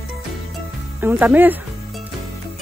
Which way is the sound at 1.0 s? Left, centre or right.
Centre.